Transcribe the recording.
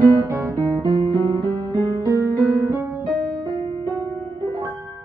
(no speech)